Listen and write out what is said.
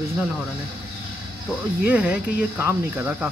Original horn है। तो ये है कि ये काम नहीं कर रहा।